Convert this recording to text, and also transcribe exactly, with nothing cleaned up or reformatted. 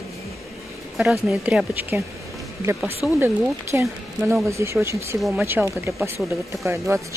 Разные тряпочки для посуды, губки. Много здесь очень всего. Мочалка для посуды вот такая, двадцать.